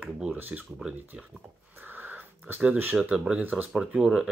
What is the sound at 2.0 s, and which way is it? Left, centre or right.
Sniff, right.